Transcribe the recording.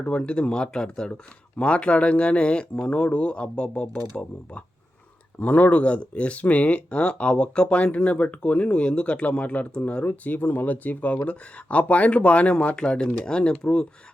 అటువంటిది మాట్లాడతాడు. మాట్లాడంగానే మనోడు అబ్బబ్బబ్బబ్బబ్బా, మనోడు కాదు యష్మి, ఆ ఒక్క పాయింట్నే పెట్టుకొని నువ్వు ఎందుకు అట్లా మాట్లాడుతున్నారు, చీఫ్ను మళ్ళీ చీఫ్ కాకూడదు. ఆ పాయింట్లు బాగానే మాట్లాడింది. నేను ప్రూవ్.